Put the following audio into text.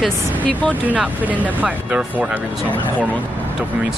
Because people do not put in their part. There are four happiness hormones: dopamine,